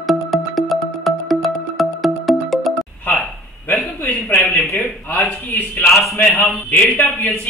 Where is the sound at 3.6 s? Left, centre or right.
Left.